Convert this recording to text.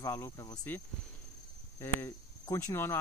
Valor para você. Continuando.